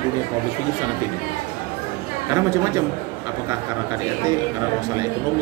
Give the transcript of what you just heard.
Dunia public figure sangat tinggi. Karena macam-macam, apakah karena KDRT, karena masalah ekonomi.